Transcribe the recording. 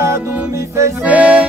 Me fez ver.